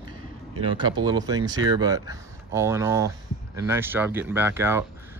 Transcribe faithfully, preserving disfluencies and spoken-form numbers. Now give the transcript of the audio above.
You know, a couple little things here, but all in all, a nice job getting back out.